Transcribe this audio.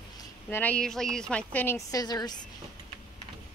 And then I usually use my thinning scissors.